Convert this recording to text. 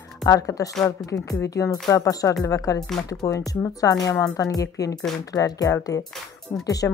Arkadaşlar, bugünkü videomuzda başarılı ve karizmatik oyuncumuz Can Yaman'dan yepyeni görüntüler geldi. Muhteşem.